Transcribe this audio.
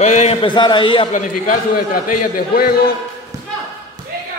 Pueden empezar ahí a planificar sus estrategias de juego.